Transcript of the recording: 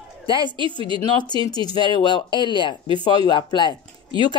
That is if you did not tint it very well earlier before you apply. You can.